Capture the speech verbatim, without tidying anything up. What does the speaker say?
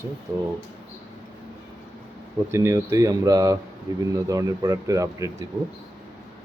তো প্রতিনিয়তই আমরা বিভিন্ন ধরনের প্রোডাক্টের আপডেট দিব।